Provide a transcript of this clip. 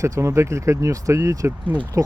Воно декілька днів стоїть. І, ну, хто